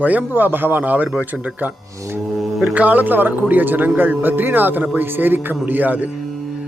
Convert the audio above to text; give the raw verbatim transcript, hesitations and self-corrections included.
சுயம்புவா பகவான் ஆவிர்பவிச்சுருக்கான். பிற்காலத்தில் வரக்கூடிய ஜனங்கள் பத்ரிநாதனை போய் சேவிக்க முடியாது.